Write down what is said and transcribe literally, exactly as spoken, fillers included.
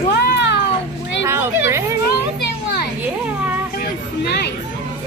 Wow! How Look at the frozen one. Yeah. It looks nice.